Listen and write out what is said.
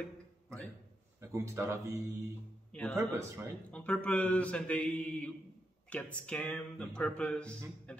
Right? Like going to Dharavi on purpose, right? On purpose, and they get scammed on purpose, and